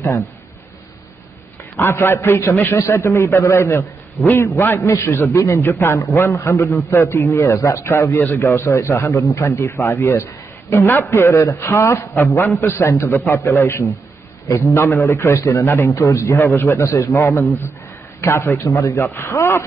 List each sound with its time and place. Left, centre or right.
0.0 s a man's voice: left
1.8 s a man's voice: left
4.2 s a man's voice: left